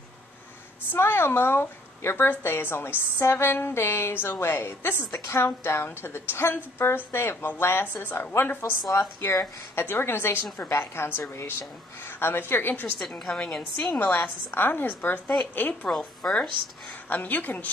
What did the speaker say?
Smile, Mo! Your birthday is only 7 days away. This is the countdown to the 10th birthday of Molasses, our wonderful sloth here at the Organization for Bat Conservation. If you're interested in coming and seeing Molasses on his birthday, April 1st, you can